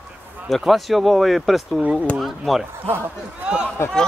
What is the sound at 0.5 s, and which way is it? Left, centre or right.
Speech, centre.